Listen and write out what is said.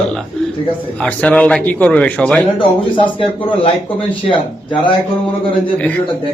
ঠিক আছে। আর চ্যানেলটা কি করবে সবাই? চ্যানেলটা অবশ্যই সাবস্ক্রাইব করো, like, comment, share. যারা এখন মনে করেন যে ভিডিওটা।